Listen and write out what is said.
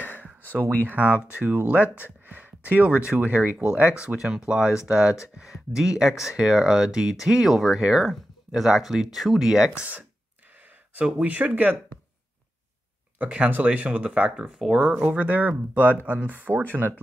So we have to let t over 2 here equal x, which implies that dx here, dt over here is actually 2dx. So we should get a cancellation with the factor 4 over there, but unfortunately,